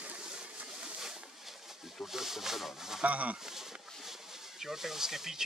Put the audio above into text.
ये छोटा इसके अंदर आ रहा है ना। हाँ हाँ, चोटे उसके पीछे।